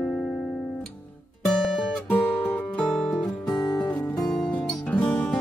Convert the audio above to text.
(no speech)